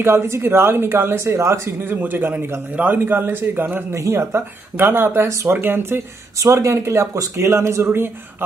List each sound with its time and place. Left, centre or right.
0.0 s speech: right
1.9 s a man's voice: right
3.9 s speech: right
6.4 s speech: right